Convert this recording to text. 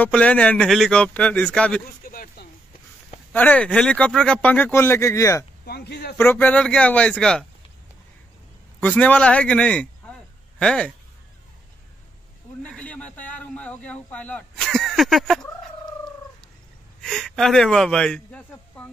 Aeroplane and helicopter, इसका भी। अरे हेलीकॉप्टर का पंख कौन लेके गया? प्रोपेलर क्या हुआ इसका? घुसने वाला है कि नहीं? है। उड़ने के लिए मैं तैयार हूँ, मैं हो गया हूँ पायलट। अरे वाह भाई। जैसे।